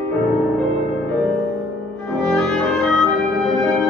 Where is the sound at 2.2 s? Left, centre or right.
Centre.